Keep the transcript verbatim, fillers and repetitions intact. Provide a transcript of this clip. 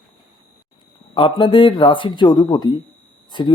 আপনাদের রাশির যে অধিপতি সেটি।